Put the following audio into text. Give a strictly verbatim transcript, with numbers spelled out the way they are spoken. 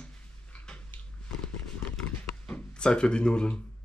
Zeit für die Nudeln.